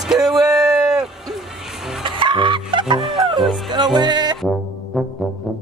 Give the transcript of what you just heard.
Whip. Whip.